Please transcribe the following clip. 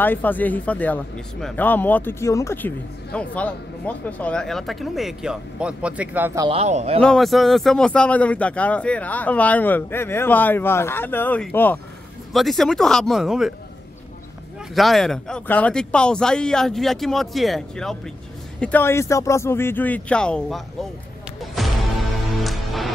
E fazer rifa dela. Isso mesmo. É uma moto que eu nunca tive. Não, fala, mostra pro pessoal, ela tá aqui no meio aqui, ó. Pode ser que ela tá lá, ó. Ela... Não, mas se eu mostrar vai dar muita cara. Será? Vai, mano. É mesmo? Vai, vai. Ah, não, Rick. Ó, vai ter que ser muito rápido, mano. Vamos ver. Já era. O cara vai ter que pausar e adivinhar que moto que é. Tirar o print. Então é isso, até o próximo vídeo e tchau. Falou.